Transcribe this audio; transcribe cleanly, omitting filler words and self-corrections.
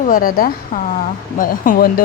ವಾರದ ಒಂದು.